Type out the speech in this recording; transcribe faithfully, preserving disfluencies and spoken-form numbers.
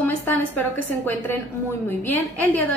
¿Cómo están? Espero que se encuentren muy muy bien. El día de hoy